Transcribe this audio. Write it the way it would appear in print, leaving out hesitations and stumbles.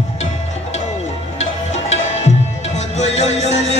په دویم ځل.